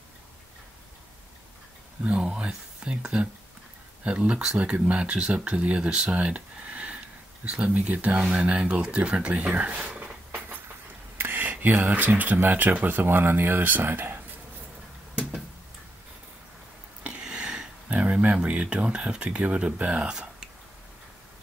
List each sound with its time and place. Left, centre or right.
2.0 s speech: centre
11.1 s a sound: right
12.2 s speech: right
17.0 s speech: centre